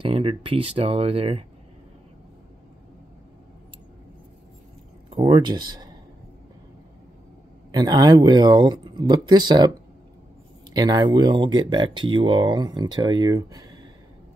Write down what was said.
Standard peace dollar there. Gorgeous. And I will look this up, and I will get back to you all and tell you.